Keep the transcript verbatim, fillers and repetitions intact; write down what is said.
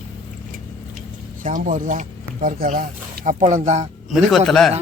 சாம்பார் தான், வறுக்கதான், அப்பளம் தான். மிதுக்கு வத்தலை.